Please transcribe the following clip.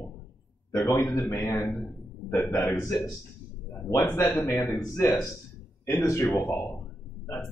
They're going to demand that that exists. Once that demand exists, industry will follow. That's